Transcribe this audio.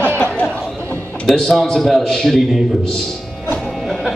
This song's about shitty neighbors.